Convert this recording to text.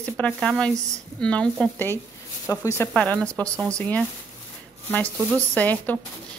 Esse pra cá, mas não contei. Só fui separando as porçãozinhas, mas tudo certo.